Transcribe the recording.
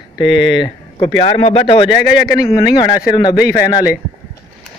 تے کوئی پیار محبت ہو جائے گا یا کہ نہیں ہونا، صرف 90 ہی فائنل ہے؟